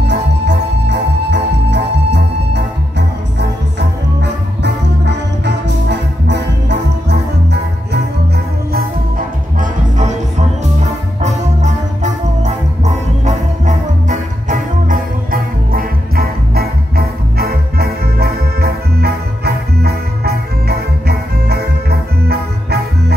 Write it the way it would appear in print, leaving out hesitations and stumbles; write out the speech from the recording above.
(no speech)